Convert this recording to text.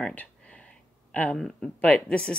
But this is